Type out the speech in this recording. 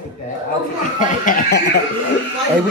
Hey,